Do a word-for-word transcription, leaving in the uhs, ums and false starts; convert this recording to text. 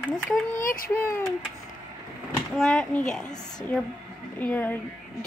Let's go to the next room. Let me guess. You're, you're.